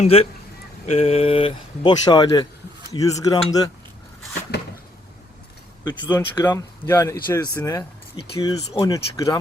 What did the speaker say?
Şimdi boş hali 100 gramdı. 313 gram, yani içerisine 213 gram.